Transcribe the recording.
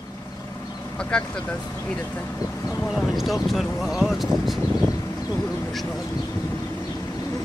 Pa kako to da idete? Pa moram ići doktoru, a otkud? U Grubišno.